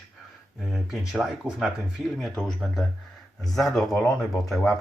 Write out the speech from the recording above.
5 lajków na tym filmie, to już będę zadowolony, bo te łapki.